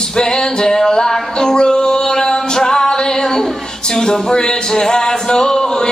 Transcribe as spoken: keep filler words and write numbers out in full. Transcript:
Bending like the road I'm driving to the bridge that has no.